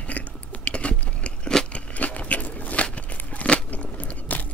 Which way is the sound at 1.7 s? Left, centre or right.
Left.